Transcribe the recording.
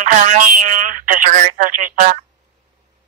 Coming, disregard.